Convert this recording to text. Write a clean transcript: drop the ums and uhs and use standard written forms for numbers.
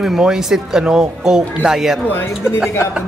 Mo instead ano, Coke diet. Yung binili ka.